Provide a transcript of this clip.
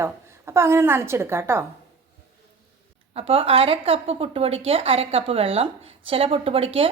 അപ്പോൾ അങ്ങനെ നനച്ചെടുക്കാം കേട്ടോ. അപ്പോൾ അര കപ്പ് പുട്ടുപൊടിക്ക് അര കപ്പ് വെള്ളം, ചില പുട്ടുപൊടിക്ക്.